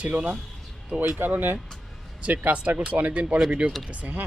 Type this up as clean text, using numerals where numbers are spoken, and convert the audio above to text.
ছিল না, তো ওই কারণে যে কাজটা করছে অনেকদিন পরে ভিডিও করতেছে। হ্যাঁ।